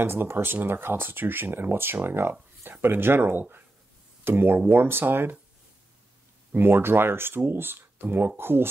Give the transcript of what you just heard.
On the person and their constitution and what's showing up. But in general, the more warm side, the more drier stools, the more cool